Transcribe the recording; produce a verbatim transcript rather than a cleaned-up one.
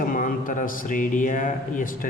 ಸಮಾಂತರ ಶ್ರೇಣಿಯ ಎಷ್ಟನೇ.